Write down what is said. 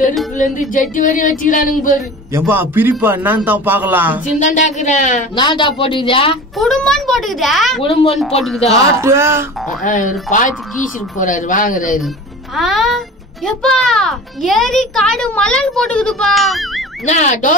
செருப்புல இருந்து ஜட்டி வரையும் வச்சுக்கிறானுங்க பாரு. எப்பா பிரிப்பா என்னன்னு தான் பாக்கலாம். சிந்தாண்டாக்குறேன். நான்டா போட்டுக்குதா? குடும்பம்னு போட்டுக்குதா? குடும்பம்னு போட்டுக்குதா? காட்டு. இவரு பார்த்து கீசிட்டு போறாரு, வாங்குறாரு. எப்பா ஏரி காடு மலன்னு போட்டுக்குதுப்பா. என்ன?